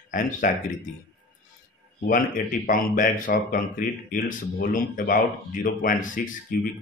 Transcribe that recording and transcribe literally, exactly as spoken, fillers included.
and Sakrete. one eighty pound bags of concrete yields volume about zero point six cubic.